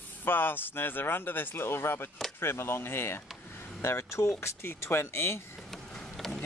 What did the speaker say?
Fasteners are under this little rubber trim along here. They're a Torx T20.